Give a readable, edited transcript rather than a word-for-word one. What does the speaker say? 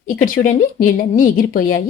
ఇక్కడ చూడండి, నీళ్ళన్నీ ఎగిరిపోయాయి.